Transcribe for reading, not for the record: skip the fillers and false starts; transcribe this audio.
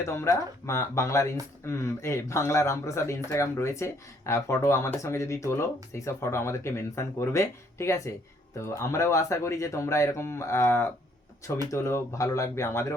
তোমরা বাংলা রামপ্রসাদ ইনস্টাগ্রাম রয়েছে, ফটো আমাদের সঙ্গে যদি তোলো, সেই সব ফটো আমাদেরকে মেনশন করবে, ঠিক আছে? তো আমরাও আশা করি যে তোমরা এরকম ছবি তোলো, ভালো লাগবে আমাদেরও।